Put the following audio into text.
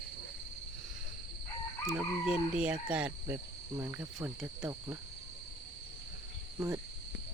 ลมเย็นดีอากาศแบบเหมือนกับฝนจะตกเนาะ มืด